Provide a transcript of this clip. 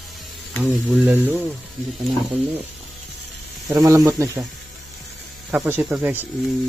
Ang bulalo, hindi pa nakulo. Pero malambot na siya. Tapos ito guys,